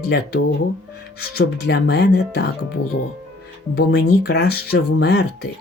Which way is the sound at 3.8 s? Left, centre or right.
Left.